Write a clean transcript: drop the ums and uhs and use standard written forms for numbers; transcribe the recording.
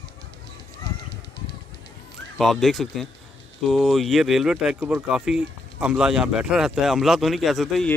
तो आप देख सकते हैं। तो ये रेलवे ट्रैक के ऊपर काफ़ी अमला यहाँ बैठा रहता है। अमला तो नहीं कह सकते, ये।